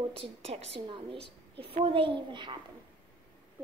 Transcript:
To detect tsunamis before they even happen.